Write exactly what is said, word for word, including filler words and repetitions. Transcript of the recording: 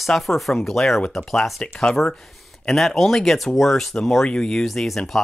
Suffer from glare with the plastic cover, and that only gets worse the more you use these and pop.